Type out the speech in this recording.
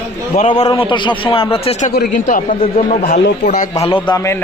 বরাবরের মতো সবসময় আমরা চেষ্টা করি কিন্তু আপনাদের জন্য ভালো প্রোডাক্ট ভালো দামে।